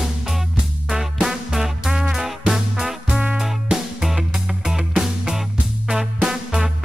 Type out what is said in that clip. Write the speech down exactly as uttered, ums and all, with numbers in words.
(no speech)